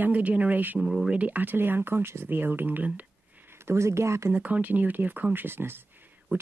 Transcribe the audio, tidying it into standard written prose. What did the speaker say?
Younger generation were already utterly unconscious of the old England. There was a gap in the continuity of consciousness, which